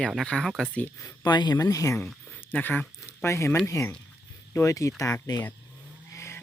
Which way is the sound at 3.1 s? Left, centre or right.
Left.